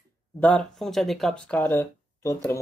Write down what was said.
Dar funcția de cap scară tot rămâne.